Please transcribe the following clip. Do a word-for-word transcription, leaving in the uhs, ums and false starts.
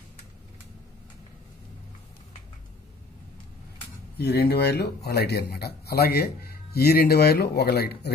ఈ రెండు వైర్లు ఒక లైట్ అనమాట. అలాగే ఈ రెండు వైర్లు ఒక లైట్.